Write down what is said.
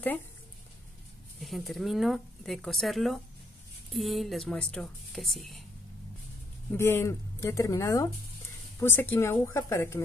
Dejen termino de coserlo y les muestro qué sigue. Bien, ya he terminado. Puse aquí mi aguja para que me